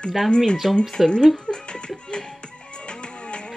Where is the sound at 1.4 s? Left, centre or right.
Left.